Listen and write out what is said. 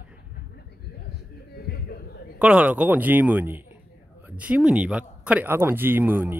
このここジムニー。ジムニーばっかり。あ、このジムニ。